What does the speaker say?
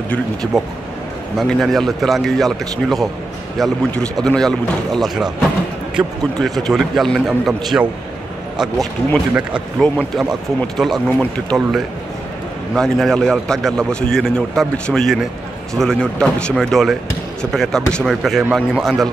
Jullit ñi ci bokk. Maa ngi ñaan Yàlla teraanga yi Yàlla teg suñu loxo, Yàlla buñ ci rus aduna, Yàlla buñ ci rus àllaxira. Képp kuñ koy xëccoo it, Yàlla nañ am ndam ci yow ak waxtu wu mënti nekk, ak loo mënti am, ak foo mënti toll, ak noo mënti tollule. Maa ngi ñaan Yàlla, Yàlla tàggat la ba sa yéene ñëw tàbbi ci sama yéene, sa doole ñëw tàbbi ci samay doole, sa pexe tàbbi ci samay pexe. Maa ngi ñi ma àndal.